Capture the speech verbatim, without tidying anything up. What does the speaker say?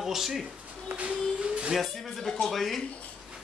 ראשי. אני אשים את זה בכובעי.